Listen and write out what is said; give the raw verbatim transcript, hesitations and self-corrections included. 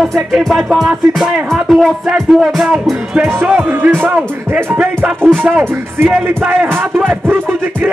Você quem vai falar se tá errado ou certo ou não. Fechou, irmão? Respeita a cuzão. Se ele tá errado, é fruto de criação.